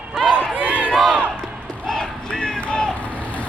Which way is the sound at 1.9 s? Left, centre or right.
Left.